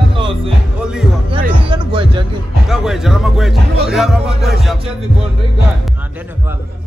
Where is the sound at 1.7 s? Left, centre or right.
Centre.